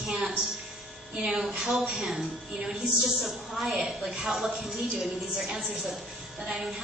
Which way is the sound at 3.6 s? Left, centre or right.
Centre.